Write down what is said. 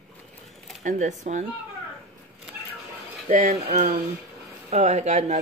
And this one. Then, oh, I got another.